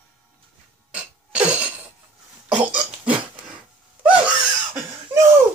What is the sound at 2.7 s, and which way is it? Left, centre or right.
Burping, right.